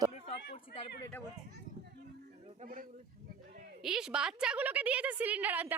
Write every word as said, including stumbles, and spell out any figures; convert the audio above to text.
Top পরছি, তারপরে এটা পরছি। ইস, বাচ্চাগুলোকে দিয়েছে সিলিন্ডার আনতে।